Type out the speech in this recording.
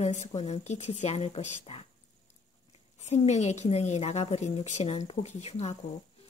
수고는 끼치지 않을 것이다. 생명의 기능이 나가버린 육신은 보기 흉하고